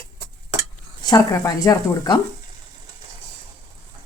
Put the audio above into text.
ശർക്കര പാനി ചേർത്ത് കൊടുക്കാം.